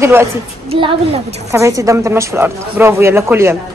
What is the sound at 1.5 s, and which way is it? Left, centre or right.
Speech, centre.